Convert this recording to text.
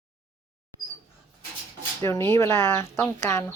เดี๋ยวนี้เวลาต้องการ